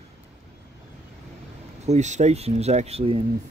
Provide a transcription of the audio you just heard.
Police station is actually in